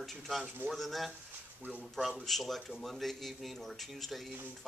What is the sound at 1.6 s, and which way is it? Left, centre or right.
Speech, right.